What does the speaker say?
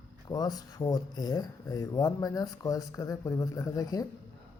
Cos 4A, এই one minus cos স্কোয়ারের পরিবর্তে লেখা যায় কি?